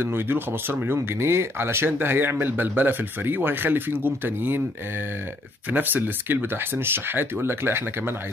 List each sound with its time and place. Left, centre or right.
0.0 s speech: right
5.7 s speech: right